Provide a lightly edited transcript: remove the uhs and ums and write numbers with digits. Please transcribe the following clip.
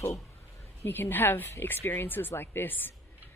You can have experiences like this.